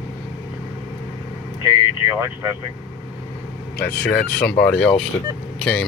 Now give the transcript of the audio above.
KGLX testing. That's somebody else that came.